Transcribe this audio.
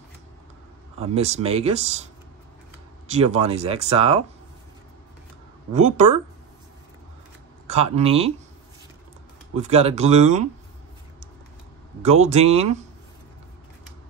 A Mismagius, Giovanni's Exile, Wooper, Cottonee. We've got a Gloom, Goldeen,